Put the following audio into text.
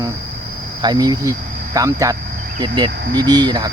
ใครมีวิธีกำจัดเด็ดๆดีๆนะครับ